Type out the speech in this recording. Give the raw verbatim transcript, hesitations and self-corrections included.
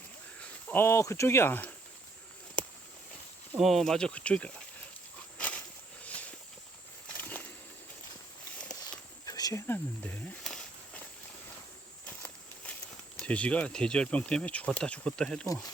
어, 그쪽이야. 어, 맞아, 그쪽이야. 표시해놨는데. 돼지가 돼지열병 때문에 죽었다 죽었다 해도.